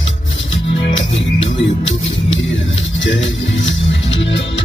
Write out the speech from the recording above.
Oh, you know you put me in a daze.